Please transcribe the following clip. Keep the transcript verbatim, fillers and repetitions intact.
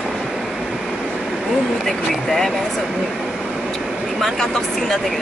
Hoe moet ik weten, hè, mensen? Hoe? Die man kan toch zien dat ik.